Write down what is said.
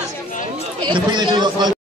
Te Pīrere.